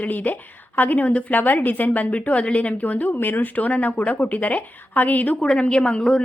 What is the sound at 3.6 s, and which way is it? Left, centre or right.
A woman's voice, left.